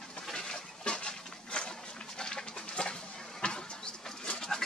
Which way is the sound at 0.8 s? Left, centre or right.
Left.